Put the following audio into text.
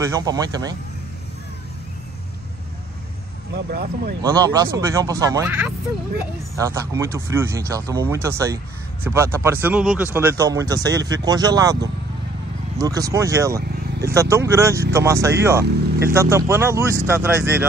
Beijão pra mãe também. Um abraço, mãe. Manda um abraço, um beijão pra sua mãe. Um abraço, um beijo. Ela tá com muito frio, gente. Ela tomou muito açaí. Você tá parecendo o Lucas quando ele toma muito açaí, ele fica congelado. O Lucas congela. Ele tá tão grande de tomar açaí, ó, que ele tá tampando a luz que tá atrás dele, ó.